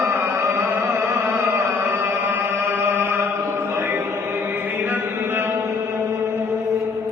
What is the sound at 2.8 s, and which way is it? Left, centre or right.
Chant, right.